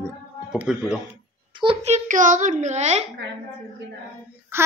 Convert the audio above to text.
फूफी पीड़ो। फूफी क्या बन रहा है?